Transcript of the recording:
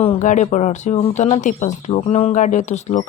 ઊંઘાડ્યો, પણ હર્ષિવ ઊંઘતો નથી, પણ શ્લોકને ઊંઘાડ્યો તો શ્લોક.